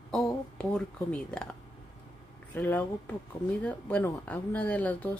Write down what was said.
O por comida. Lo hago por comida. Bueno, a una de las dos.